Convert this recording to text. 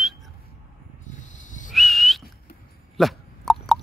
ला।